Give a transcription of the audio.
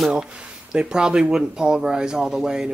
Mill, they probably wouldn't pulverize all the way, and